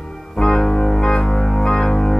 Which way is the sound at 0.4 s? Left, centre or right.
Centre.